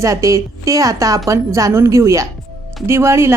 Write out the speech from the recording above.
जाते ते आता आपण जाणून घेऊया. दिवाळीला.